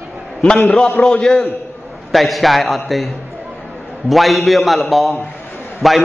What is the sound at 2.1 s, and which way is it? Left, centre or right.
A man's voice, centre.